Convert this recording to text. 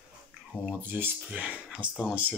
Вот здесь осталось.